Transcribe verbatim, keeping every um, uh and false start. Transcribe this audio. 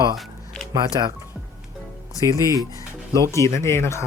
มาจาก ซีรีส์โลกินั่นเองนะครับ